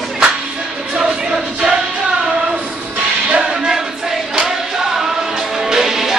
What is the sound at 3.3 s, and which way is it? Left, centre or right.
Music, right.